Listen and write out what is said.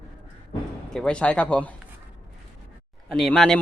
เก็บไว้ใช้ครับผม อันนี้มาใน